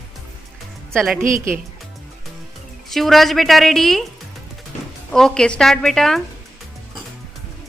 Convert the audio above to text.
चला, ठीक आहे. शिवराज बेटा, ready? Okay, start बेटा.